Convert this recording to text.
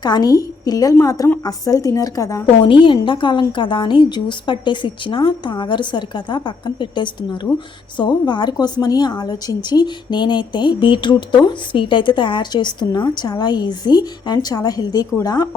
కానీ పిల్లలు మాత్రం అస్సలు తినరు కదా. పోనీ ఎండాకాలం కదా అని జ్యూస్ పట్టేసి ఇచ్చినా తాగరు సరికదా, పక్కన పెట్టేస్తున్నారు. సో వారి కోసమని ఆలోచించి నేనైతే బీట్రూట్తో స్వీట్ అయితే తయారు చేస్తున్నా. చాలా ఈజీ అండ్ చాలా హెల్తీ కూడా.